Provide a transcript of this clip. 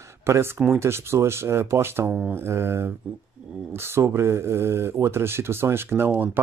Parece que muitas pessoas postam sobre outras situações que não.